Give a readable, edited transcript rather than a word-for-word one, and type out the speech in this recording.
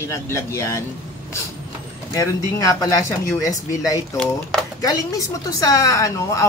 Pinaglagyan. Meron din nga pala siyang USB light to. Galing mismo to sa ano,